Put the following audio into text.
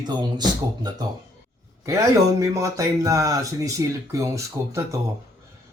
Itong scope na to. Kaya yon, may mga time na sinisilip ko yung scope na to.